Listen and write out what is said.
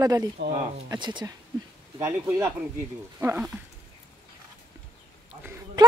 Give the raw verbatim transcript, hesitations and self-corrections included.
দালি। আচ্ছা আচ্ছা। দালি খুঁজলে আপোনাক দিয়ে দিব। অঁ অঁ।